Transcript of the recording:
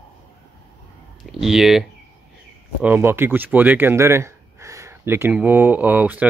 ये बाकी कुछ पौधे के अंदर हैं, लेकिन वो उस तरह।